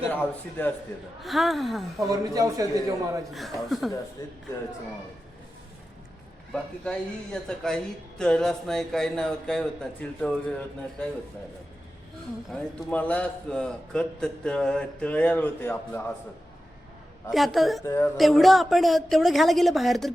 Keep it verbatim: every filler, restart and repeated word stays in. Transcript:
तर औषधे असते. हां हां हां. फवारणीची औषध त्याच्या मारायची. औषधे असते त्याच्यामुळे. बाकी काही याचा काही त्रास नाही, काही नाही होत, काही होत नाही, चिलट वगैरे होत नाही, काही होत नाही. आणि तुम्हाला क- खत त- त- तयार होते आपलं असं. असं ते आता खत तयार झालं. तेवढं आपण तेवढं घ्यायला गेलं बाहेर तर.